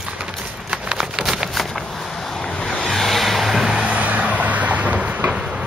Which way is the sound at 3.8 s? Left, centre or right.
Right.